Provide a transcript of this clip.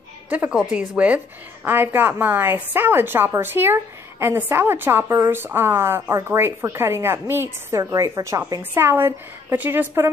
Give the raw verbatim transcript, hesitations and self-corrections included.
difficulties with. I've got my salad choppers here, and the salad choppers uh, are great for cutting up meats. They're great for chopping salad, but you just put them